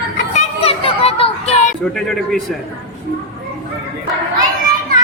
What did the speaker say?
छोटे छोटे पीस आहे.